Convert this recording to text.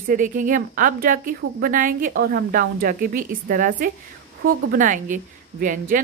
से देखेंगे हम अप जाके हुक बनाएंगे और हम डाउन जाके भी इस तरह से हुक बनाएंगे। व्यंजन।